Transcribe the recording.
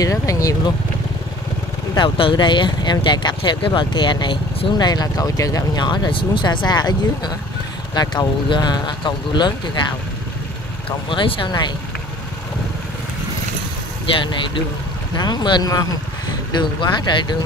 Rất là nhiều luôn. Đầu từ đây em chạy cặp theo cái bờ kè này xuống đây là cầu Chợ Gạo nhỏ, rồi xuống xa xa ở dưới nữa là cầu lớn Chợ Gạo, cầu mới sau này. Giờ này đường nắng mênh mông, đường quá trời đường.